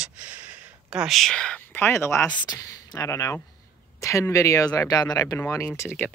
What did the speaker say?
Gosh, probably the last, I don't know, 10 videos that I've done that I've been wanting to get.